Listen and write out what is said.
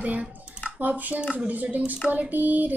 हैं। Options, video settings, quality.